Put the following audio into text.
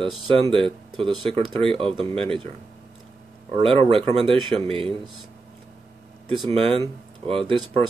Send it to the secretary of the manager. A letter of recommendation means this man or this person.